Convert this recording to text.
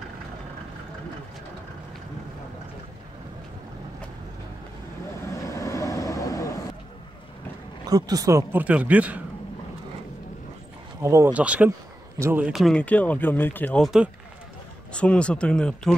Көк түстө Портер 1, абалы жакшы экен. Жылы 2002, объем 2,6, сумма эсептегенде.